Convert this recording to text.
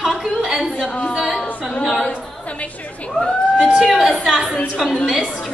Haku and Zabuza from Naruto. So make sure to take the two assassins from the Mist,